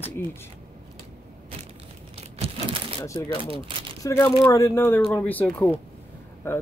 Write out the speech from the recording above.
Each. I should have got more. Should have got more. I didn't know they were going to be so cool.